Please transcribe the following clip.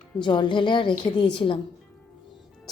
জল ঢেলে আর রেখে দিয়েছিলাম।